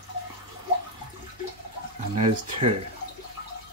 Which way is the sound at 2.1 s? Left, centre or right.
Right.